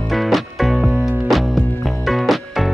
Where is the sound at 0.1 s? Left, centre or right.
Centre.